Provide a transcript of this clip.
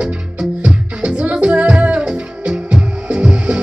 I tell myself.